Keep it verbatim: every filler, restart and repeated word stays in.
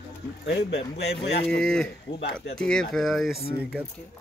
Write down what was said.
Eh ben, mwen voye achte pou ba tèt. Ti fè ici, gad.